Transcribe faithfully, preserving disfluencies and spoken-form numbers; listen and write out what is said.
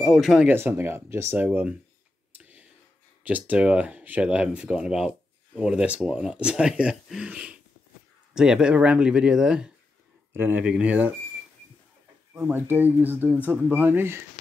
I will try and get something up just so um, just to uh, show that I haven't forgotten about all of this and whatnot. So yeah, so yeah, a bit of a rambly video there. I don't know if you can hear that. Oh, my doggies are doing something behind me.